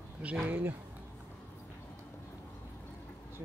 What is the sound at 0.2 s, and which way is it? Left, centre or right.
Speech, centre.